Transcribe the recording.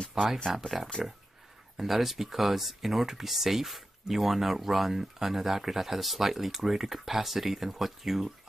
5 amp adapter. And that is because in order to be safe, you want to run an adapter that has a slightly greater capacity than what you